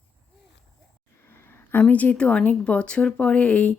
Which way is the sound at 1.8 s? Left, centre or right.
Left.